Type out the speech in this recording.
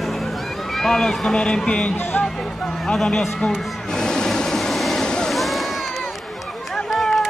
Balon z numerem 5, Adam Jaskulski.